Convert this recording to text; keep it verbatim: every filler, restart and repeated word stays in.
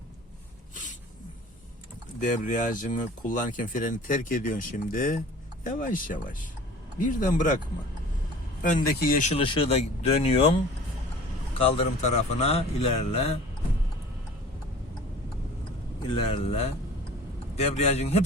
Debriyajını kullanırken freni terk ediyorsun şimdi. Yavaş yavaş. Birden bırakma. Öndeki yeşil ışığı da dönüyorsun. Kaldırım tarafına ilerle. İlerle. Debriyajın hep